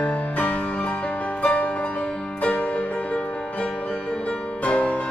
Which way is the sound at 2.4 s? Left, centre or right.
Left.